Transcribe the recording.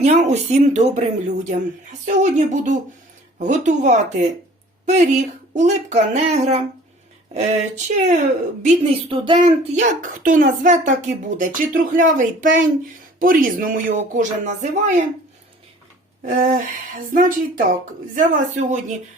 Дня усім добрим людям. Сьогодні буду готувати пиріг, улыбка негра, чи бідний студент, як хто назве, так і буде, чи трухлявий пень, по-різному його кожен називає. Значить так, взяла сьогодні.